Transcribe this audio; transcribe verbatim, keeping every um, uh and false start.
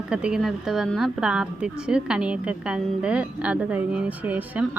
കത്തിക്കുന്നിടത്ത് വന്ന് പ്രാർത്ഥിച്ച് കണിയൊക്കെ കണ്ട് അത് കഴിഞ്ഞതിന് ശേഷം.